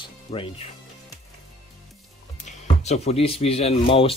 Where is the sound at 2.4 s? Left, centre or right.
Left.